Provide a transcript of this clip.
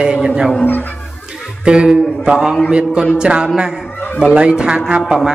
ញាតិញោម គឺព្រះអង្គមានគុណច្រើនណាស់ បាលីថាអបមា។